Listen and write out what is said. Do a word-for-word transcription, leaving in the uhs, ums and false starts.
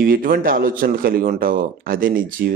ఎటువంటి ఆలోచనలు కలిగి ఉంటావో అదే నీ జీవితం.